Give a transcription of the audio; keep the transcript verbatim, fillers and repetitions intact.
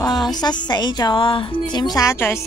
哇！塞死咗啊！尖沙咀。